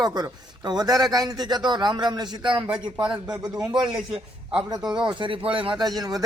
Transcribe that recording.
કરો. તો વધારે કાંઈ નથી કહેતો. રામ રામ ને સીતારામ. બાકી પારસભાઈ બધું સંભાળી લે છે. આપણે તો જો શરીફળે માતાજીને વધારે.